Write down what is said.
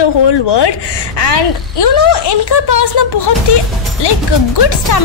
Whole world. And इनका पास ना बहुत ही लाइक गुड।